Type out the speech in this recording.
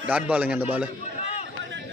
Dot பாலுங்க இந்த பால்.